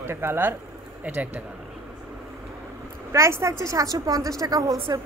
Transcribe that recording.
একটা কালার, এটা একটা কালার। প্রাইস থাকছে 750 টাকা হোলসেল।